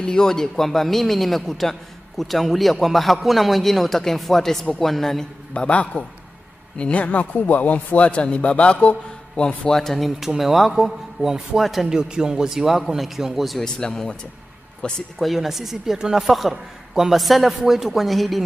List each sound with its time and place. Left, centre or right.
0.0 s a man's voice: centre
5.5 s a man's voice: left
9.7 s a man's voice: centre
11.9 s a man's voice: centre
13.7 s a man's voice: centre
15.1 s a man's voice: centre